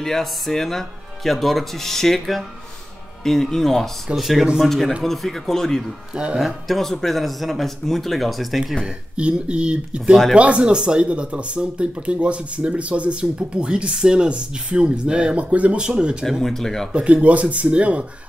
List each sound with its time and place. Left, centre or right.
0.0 s speech: centre
6.1 s speech: centre
6.4 s speech: centre
8.8 s speech: right
16.3 s speech: centre
16.9 s speech: right